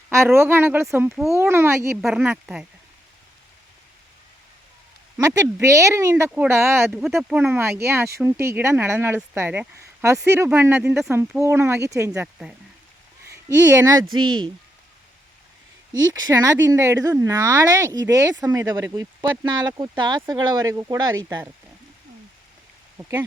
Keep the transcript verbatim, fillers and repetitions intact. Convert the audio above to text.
ಆ ರೋಗಾಣುಗಳು ಸಂಪೂರ್ಣವಾಗಿ ಬರ್ನ್ ಆಗ್ತಾ ಇದೆ. ಮತ್ತು ಬೇರಿನಿಂದ ಕೂಡ ಅದ್ಭುತಪೂರ್ಣವಾಗಿ ಆ ಶುಂಠಿ ಗಿಡ ನಳನಳಿಸ್ತಾ ಇದೆ. ಹಸಿರು ಬಣ್ಣದಿಂದ ಸಂಪೂರ್ಣವಾಗಿ ಚೇಂಜ್ ಆಗ್ತಾ ಇದೆ. ಈ ಎನರ್ಜಿ ಈ ಕ್ಷಣದಿಂದ ಹಿಡಿದು ನಾಳೆ ಇದೇ ಸಮಯದವರೆಗೂ ಇಪ್ಪತ್ನಾಲ್ಕು ತಾಸುಗಳವರೆಗೂ ಕೂಡ ಹರಿತಾ ಇರುತ್ತೆ. ಓಕೆ.